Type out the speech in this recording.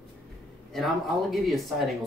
And I'll give you a side angle.